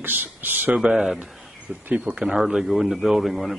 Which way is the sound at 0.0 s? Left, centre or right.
Right.